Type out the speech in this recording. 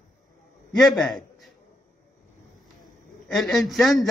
يبعد. الإنسان.